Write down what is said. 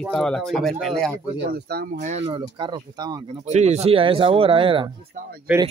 Estaba la acción. A ver, pelea, pues, cuando estábamos allá en lo de los carros que estaban, que no podían pasar. Sí, a esa hora era. Pero es